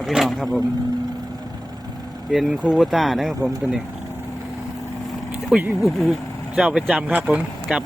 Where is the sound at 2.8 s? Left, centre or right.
Centre.